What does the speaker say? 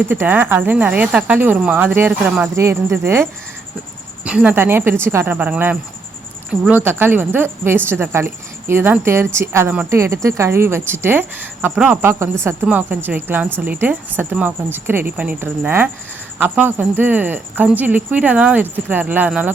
எடுத்துட்டேன். அதுலேயும் நிறைய தக்காளி ஒரு மாதிரியாக இருக்கிற மாதிரியே இருந்தது. நான் தனியாக பிரித்து காட்டுறேன் பாருங்களேன். இவ்வளோ தக்காளி வந்து வேஸ்ட்டு தக்காளி. இதுதான் தேர்ச்சி. அதை மட்டும் எடுத்து கழுவி வச்சுட்டு அப்புறம் அப்பாவுக்கு வந்து சத்து மாவு கஞ்சி வைக்கலான்னு சொல்லிட்டு சத்து மாவு கஞ்சிக்கு ரெடி பண்ணிகிட்டு இருந்தேன். அப்பாவுக்கு வந்து கஞ்சி லிக்விடாக தான் எடுத்துக்கிறாருல, அதனால்.